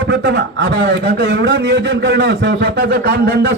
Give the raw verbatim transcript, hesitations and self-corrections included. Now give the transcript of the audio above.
प्रथम आभार आहे, कारण का एवढं नियोजन करणं, स- स्वतःचं काम धंदा.